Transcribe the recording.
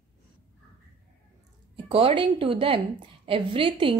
According to them, everything